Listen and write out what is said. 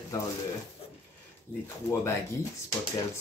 Dans les trois baggies, c'est pas perdu.